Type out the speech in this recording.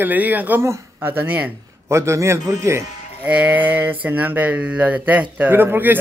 Que le digan cómo? Otoniel. Otoniel, ¿por qué? Ese nombre lo detesto. ¿Pero por qué?